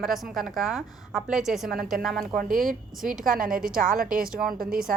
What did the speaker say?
నిమ్మరసం కనుక అప్లై చేసి మనం తిన్నామనుకోండి, స్వీట్ కార్న్ అనేది చాలా టేస్ట్గా ఉంటుంది. ఈసారి.